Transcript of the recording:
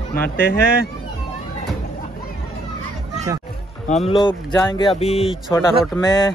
मारते हैं। हम लोग जाएंगे अभी छोटा रोड में।